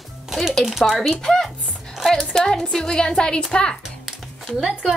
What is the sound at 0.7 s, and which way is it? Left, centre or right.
Speech, centre.